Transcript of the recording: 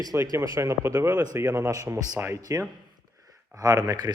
Крісло, яке ми щойно подивилися, є на нашому сайті. Гарне крісло.